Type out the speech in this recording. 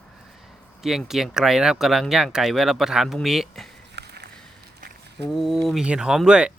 เกียงเกียงไกรนะครับกำลังย่างไก่ไว้รับประทานพรุ่งนี้ โอ้มีเห็ดหอมด้วย